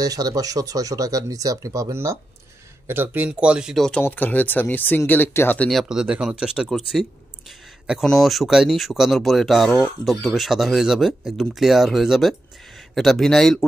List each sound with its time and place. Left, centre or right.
0.0 s speech: right
2.9 s speech: right
4.0 s speech: left
5.7 s speech: centre
6.2 s speech: centre
6.7 s speech: centre